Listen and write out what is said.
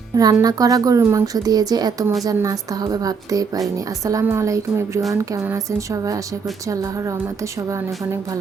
রান্না করা গরুর মাংস দিয়ে যে এত মজার নাস্তা হবে ভাবতেই পারিনি। আসসালামু আলাইকুম এভরিওয়ান, কেমন আছেন সবাই? আশা করছি আল্লাহর রহমতে সবাই অনেক অনেক ভালো।